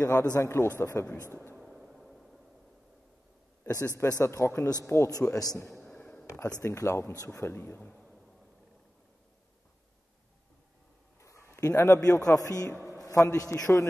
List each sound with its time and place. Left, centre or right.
0.0 s a man's voice: left
0.4 s speech: left
1.6 s music: centre
3.6 s a man's voice: left
5.1 s a man's voice: left
5.9 s a sound: centre
6.6 s a man's voice: left
7.9 s a sound: centre
11.1 s a man's voice: left